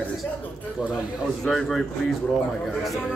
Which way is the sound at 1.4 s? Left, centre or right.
Centre.